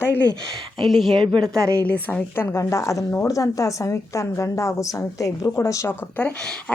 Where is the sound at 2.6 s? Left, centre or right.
Left.